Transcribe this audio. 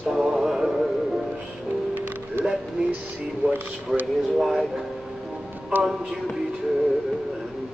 Stars. Let me see what spring is like on Jupiter.